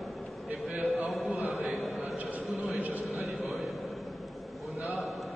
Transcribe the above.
E per augurare a ciascuno e ciascuna di voi una